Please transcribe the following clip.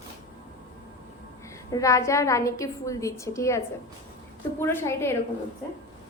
রাজা রানীকে ফুল দিচ্ছে, ঠিক আছে? তো পুরো শাড়িটা এরকম হচ্ছে।